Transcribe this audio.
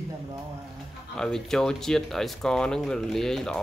តែម្ដងបាទ ឲ្យវាចូលជាតិឲ្យស្ករហ្នឹងវារលាយល្អ។